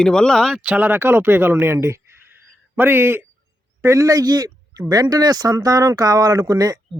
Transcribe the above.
దీనివల్ల చాలా రకాల ఉపయోగాలు ఉన్నాయండి. మరి పెళ్ళయ్యి వెంటనే సంతానం కావాలనుకునే